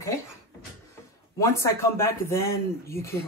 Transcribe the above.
Okay. Once I come back, then you can.